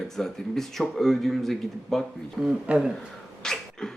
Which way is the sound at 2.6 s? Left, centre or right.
Right.